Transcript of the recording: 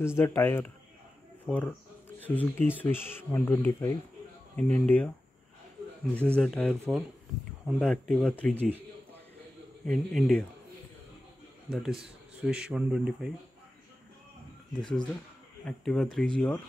This is the tire for Suzuki Swish 125 in India. This is the tire for Honda Activa 3G in India. That is Swish 125. This is the Activa 3G or